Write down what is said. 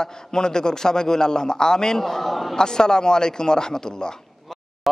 মনোনীত করুক। সবাইকে বলে আল্লাহুম্মা আমিন। আসসালামু আলাইকুম ওয়া রাহমাতুল্লাহ।